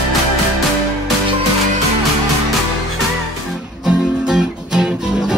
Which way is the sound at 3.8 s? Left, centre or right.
Centre.